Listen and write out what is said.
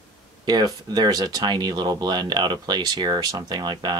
If there's a tiny little blend out of place here or something like that.